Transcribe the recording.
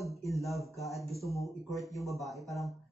In love ka at gusto mo i-court yung babae, parang